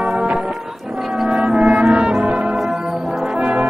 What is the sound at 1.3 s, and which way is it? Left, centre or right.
Music, right.